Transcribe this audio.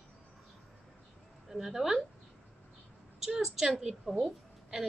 Another one. Just gently pull and